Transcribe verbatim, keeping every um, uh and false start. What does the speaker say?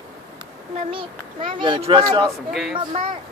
Mommy, mommy, You gonna dress up? Some games. Mama.